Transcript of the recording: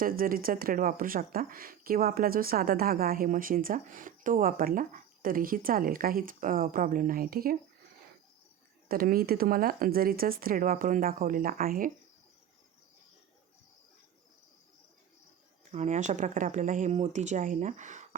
जरीचा thread वापरू शकता किंवा आपला जो साधा धागा आहे मशीनचा तो वापरला तरीही चालेल, काहीच प्रॉब्लेम नाही. ठीक आहे, तर मी इथे तुम्हाला जरीचाच थ्रेड वापरून दाखवलेला आहे. आणि अशा प्रकारे आपल्याला हे मोती जे आहे ना.